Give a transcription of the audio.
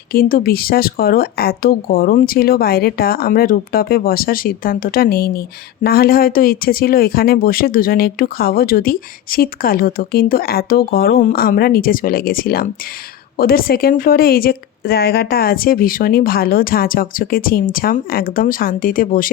কিন্তু বিশ্বাস করো, এত গরম ছিল বাইরেটা, আমরা রুপটপে বসার সিদ্ধান্তটা নেইনি। নাহলে হয়তো ইচ্ছে ছিল এখানে বসে দুজনে একটু খাবো যদি শীতকাল হতো, কিন্তু এত গরম আমরা নিচে চলে গেছিলাম। ওদের সেকেন্ড ফ্লোরে এই যে জায়গাটা আছে ভীষণই ভালো, ঝাঁ চকচকে ছিমছাম, একদম শান্তিতে বসে।